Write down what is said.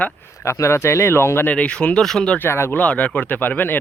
আপনারা চাইলে লঙ্গানের এই সুন্দর সুন্দর চারাগুলো অর্ডার করতে পারবেন।